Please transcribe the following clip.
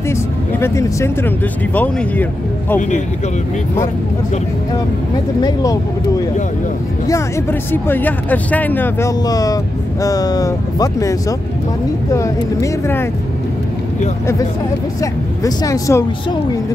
Is, je bent in het centrum, dus die wonen hier ook niet. Nee, ik had het meer Maar met het meelopen bedoel je? Ja. Ja, in principe, ja, er zijn wel wat mensen, maar niet in de meerderheid. Ja. En we zijn sowieso in de